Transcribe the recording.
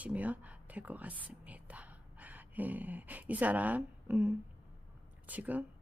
될 것 같습니다. 예, 이 사람 지금.